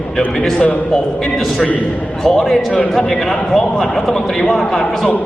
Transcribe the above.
The Minister of Industry. ขอเรียนเชิญท่านเอกนัฏพร้อมพันธุ์รัฐมนตรีว่าการกระทรวง